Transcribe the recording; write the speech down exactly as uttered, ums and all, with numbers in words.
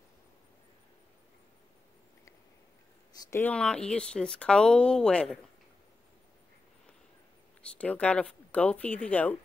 Still not used to this cold weather. Still gotta go feed the goats.